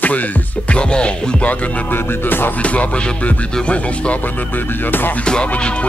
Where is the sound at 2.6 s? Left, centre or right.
Left.